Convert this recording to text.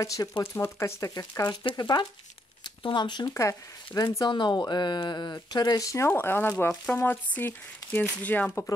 Poćmotkać tak jak każdy chyba. Tu mam szynkę wędzoną czereśnią, ona była w promocji, więc wzięłam po prostu.